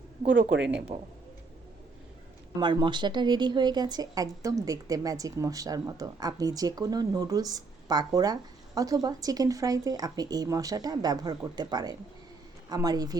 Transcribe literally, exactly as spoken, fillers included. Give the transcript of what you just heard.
গুঁড়ো করে নেব। আমার মশলাটা রেডি হয়ে গেছে, একদম দেখতে ম্যাজিক মশলার মতো। আপনি যে কোনো নুডলস, পাকোড়া অথবা চিকেন ফ্রাইতে আপনি এই মশলাটা ব্যবহার করতে পারেন। আমার এই।